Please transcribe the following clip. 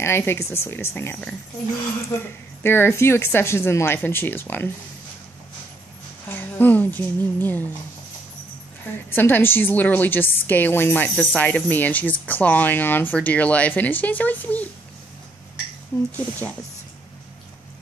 And I think it's the sweetest thing ever. There are a few exceptions in life, and she is one. Oh, Jenny, yeah. Sometimes she's literally just scaling the side of me, and she's clawing on for dear life, and it's just so sweet. Jibba jabbas.